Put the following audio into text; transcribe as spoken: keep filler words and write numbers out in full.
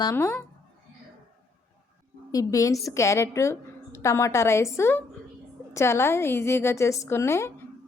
ఈ beans, carrot, టమాటా rice చాలా ఈజీగా చేసుకునే.